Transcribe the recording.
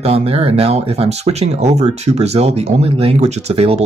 On there, and now if I'm switching over to Brazil, the only language that's available